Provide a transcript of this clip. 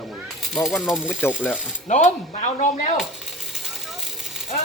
บอกว่านมก็จบแล้ว นม มาเอานมเร็ว